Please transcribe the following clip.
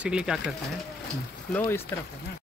Basically क्या करते हैं, फ्लो इस तरफ है ना।